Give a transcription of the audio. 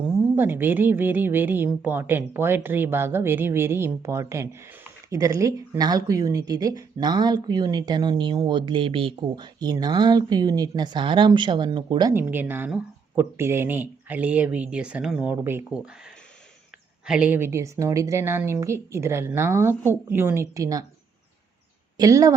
ತುಂಬಾ very very very important. Poetry ಭಾಗ very very important. ಇದರಲ್ಲಿ 4 ಯೂನಿಟ್ ಇದೆ. 4 ಯೂನಿಟನ್ನು ನೀವು ಓದಲೇಬೇಕು. ಈ 4 ಯೂನಿಟ್ನ ಸಾರಾಂಶವನ್ನು ಕೂಡ ನಿಮಗೆ ನಾನು ಕೊಟ್ಟಿದ್ದೇನೆ. ಹಳೆಯ ವೀಡಿಯೋಸನ್ನು ನೋಡಬೇಕು. ಹಳೆಯ ವೀಡಿಯೋಸ್ ನೋಡಿದರೆ ನಾನು ನಿಮಗೆ ಇದರಲ್ಲಿ 4 ಯೂನಿಟ್ಟಿನ ಎಲ್ಲವನ್ನು.